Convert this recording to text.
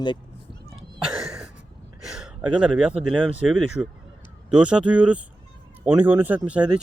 Arkadaşlar, bir hafta dinlememin sebebi de şu. 4 saat uyuyoruz. 12-13 saat mesaide.